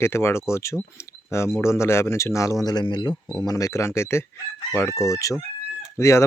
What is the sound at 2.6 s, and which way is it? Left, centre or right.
Speech, left.